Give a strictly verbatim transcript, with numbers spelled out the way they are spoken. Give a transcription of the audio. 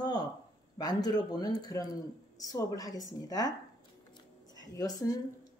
만들어 보는 그런 수업을 하겠습니다. 자, 이것은